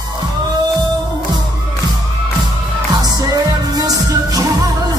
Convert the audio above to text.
Oh, I said, Mr. Cadillac.